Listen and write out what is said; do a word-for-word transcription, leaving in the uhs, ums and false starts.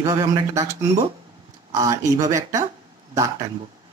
এইভাবে আমরা একটা দাগ টানবো আর এইভাবে একটা দাগ টানবো।